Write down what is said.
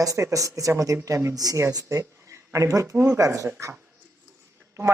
असते तसं त्याच्यामध्ये व्हिटॅमिन सी असते आणि भरपूर गाजरं खा. तुम्हाला.